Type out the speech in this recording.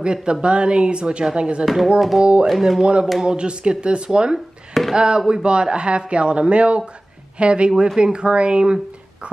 Get the bunnies, which I think is adorable, and then one of them will just get this one. We bought a half gallon of milk, heavy whipping cream,